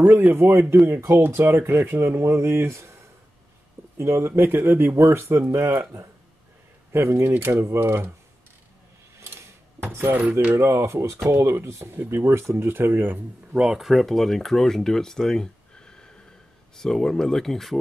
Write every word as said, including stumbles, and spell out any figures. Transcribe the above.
Really avoid doing a cold solder connection on one of these. You know, that make it, that'd be worse than not having any kind of uh, solder there at all. If it was cold, it would just, it'd be worse than just having a raw crimp and letting corrosion do its thing. So what am I looking for?